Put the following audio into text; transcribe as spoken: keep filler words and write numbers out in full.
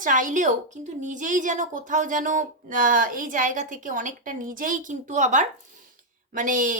চাইলেও কিন্তু নিজেই যেন কোথাও যেন এই জায়গা থেকে অনেকটা নিজেই কিন্তু আবার মানে।